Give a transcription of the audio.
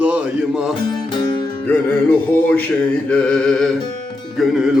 Daima gönül hoş eyle, gönül.